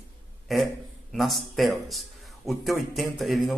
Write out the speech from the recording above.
é nas telas. O T80 ele não